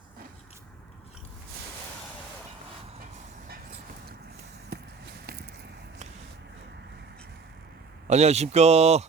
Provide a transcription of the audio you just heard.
안녕하십니까.